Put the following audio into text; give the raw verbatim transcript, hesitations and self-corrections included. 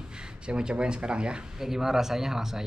Saya mau cobain sekarang ya. Kayak gimana rasanya, langsung aja.